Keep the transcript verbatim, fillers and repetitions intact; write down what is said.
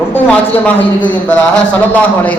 ரொம்பவும் ஆச்சரியமாக இருக்கிறது என்பதாக ஸல்லல்லாஹு அலைஹி.